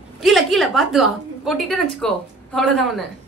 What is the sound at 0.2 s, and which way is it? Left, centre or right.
A woman's voice, centre.